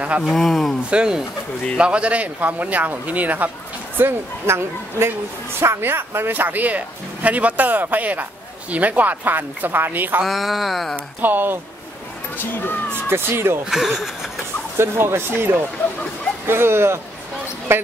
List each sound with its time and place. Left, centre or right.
0.2 s a sound: centre
0.8 s a man's voice: centre
4.0 s a man's voice: right
10.2 s a sound: centre
11.1 s a man's voice: right
12.4 s speech: left
13.1 s speech: right
13.7 s a sound: centre
14.8 s speech: right
15.8 s speech: left
16.4 s speech: right